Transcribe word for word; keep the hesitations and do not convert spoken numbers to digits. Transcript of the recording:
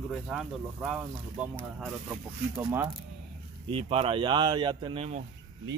Engrosando los rábanos, los vamos a dejar otro poquito más. Y para allá ya tenemos.